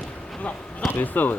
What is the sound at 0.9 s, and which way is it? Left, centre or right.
Speech, left.